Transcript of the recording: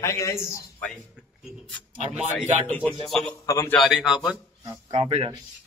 Hi guys. Armaan Jat बोलने। अब हम जा रहे हैं कहाँ पर? कहाँ पे जा रहे हैं?